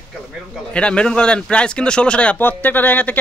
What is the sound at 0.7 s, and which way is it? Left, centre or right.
Speech, centre.